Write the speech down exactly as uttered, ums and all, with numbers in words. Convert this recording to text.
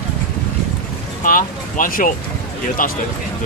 Ha, one stroke, you touch the, the